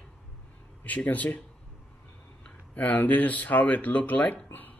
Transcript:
As you can see. And this is how it looked like.